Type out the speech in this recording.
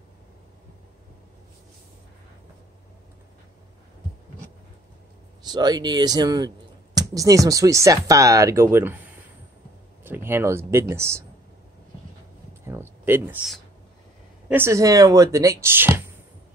So all you need is him. Just need some sweet sapphire to go with him, so he can handle his business. Handle his business. This is him with the H.